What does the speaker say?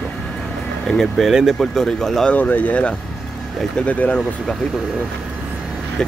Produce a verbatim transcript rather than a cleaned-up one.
En el Belén de Puerto Rico, al lado de los Reyes. Y ahí está el veterano con su cajito. Que